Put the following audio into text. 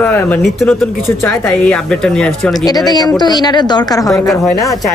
নিত্য নতুন কিছু চায়, তাই এই আপডেটটা নিয়ে আসছি। অনেক এটাতে কিন্তু ইনারের দরকার হয় না।